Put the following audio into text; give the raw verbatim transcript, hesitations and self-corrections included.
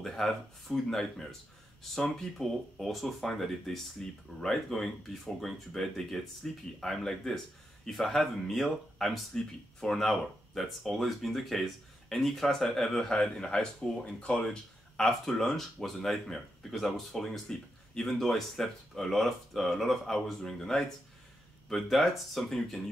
They have food nightmares. Some people also find that if they sleep right going before going to bed, they get sleepy. I'm like this. If I have a meal, I'm sleepy for an hour. That's always been the case. Any class I ever had in high school, in college, after lunch was a nightmare because I was falling asleep, even though I slept a lot of, uh, a lot of hours during the night. But that's something you can